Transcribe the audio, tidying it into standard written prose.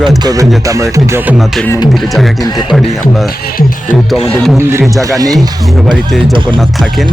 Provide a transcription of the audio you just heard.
করবেন যাতে আমরা একটি জগন্নাথের মন্দিরে জায়গা কিনতে পারি। আমরা যেহেতু আমাদের মন্দিরে জায়গা নেই, গৃহবাড়িতে জগন্নাথ থাকেন।